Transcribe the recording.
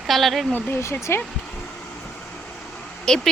কালারের মধ্যে এসেছে। এই।